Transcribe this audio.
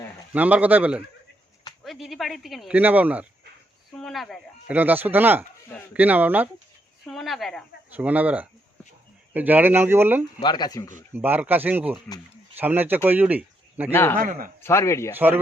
Number কোথায় পেলেন? ওই দিদি বাড়ির থেকে নিয়ে। কি নাম আপনার? সুমনা বেড়া। এটা দাসপুর থানা। কি নাম আপনার? সুমনা বেড়া। সুমনা বেরা। এই জায়গাটির নাম কি বললেন? বারকাসিমপুর। বারকাসিংপুর। সামনে হচ্ছে কৈজুড়ি নাকি? না, সরবেড়িয়া।